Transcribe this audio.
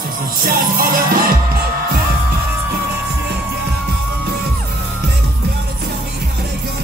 Shots all the.